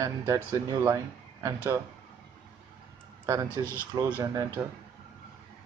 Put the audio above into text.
That's a new line, enter, parenthesis close and enter.